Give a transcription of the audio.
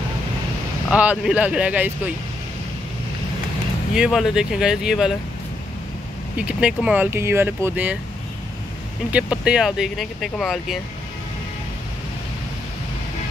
आदमी लग रहा है गाइस कोई। ये वाले देखें गाइस, ये वाला, ये कितने कमाल के ये वाले पौधे हैं। इनके पत्ते आप देख रहे हैं कितने कमाल के हैं।